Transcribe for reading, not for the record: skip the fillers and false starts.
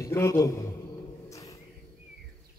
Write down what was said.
Grand Dome.